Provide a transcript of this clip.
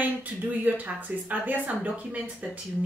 To do your taxes, are there some documents that you